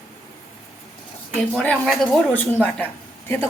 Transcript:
এরপরে আমরা দেবো রসুন বাটা, থেতো।